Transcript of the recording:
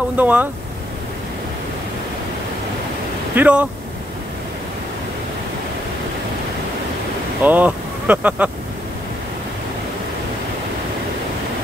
운동화. 뒤로.